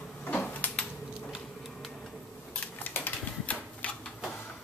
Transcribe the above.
(no speech)